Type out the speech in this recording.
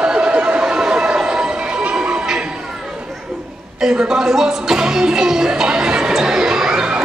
Everybody was kung fu fighting.